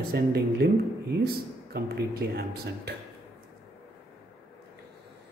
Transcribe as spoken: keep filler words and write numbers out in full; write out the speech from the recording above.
Ascending limb is completely absent.